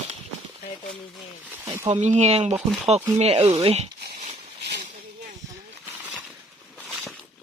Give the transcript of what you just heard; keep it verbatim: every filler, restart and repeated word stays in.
ให้ตัวมีแห้ง ให้พอมีแห้งบอกคุณพ่อคุณแม่เอ๋ย จะได้ย่างเขาไหม